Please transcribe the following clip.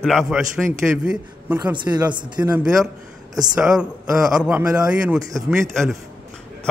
العفو 20 kV، من 50 إلى 60 امبير. السعر 4,300,000.